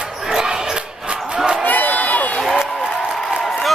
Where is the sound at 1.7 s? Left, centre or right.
Left.